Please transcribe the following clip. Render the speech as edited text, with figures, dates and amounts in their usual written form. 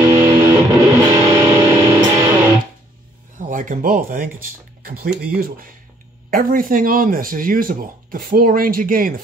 I like them both. I think it's completely usable. Everything on this is usable. The full range of gain, the